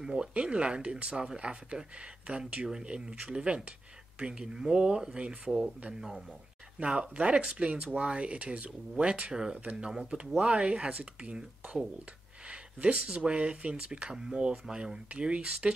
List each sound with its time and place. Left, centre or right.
0.0 s speech: centre
6.8 s speech: right
10.9 s speech: right
12.4 s speech: right